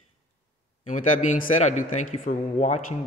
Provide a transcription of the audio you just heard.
And with that being said, I do thank you for watching.